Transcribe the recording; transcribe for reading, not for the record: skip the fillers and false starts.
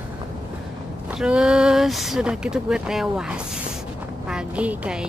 Terus sudah gitu gue tewas pagi kayak.